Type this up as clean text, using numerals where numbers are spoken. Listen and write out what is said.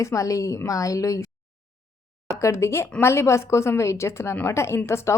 మళ్ళీ మా ఇల్లు అక్కడ దిగి మళ్ళీ బస్ కోసం వెయిట్ చేస్తున్నాను అనమాట. ఇంత స్టాప్.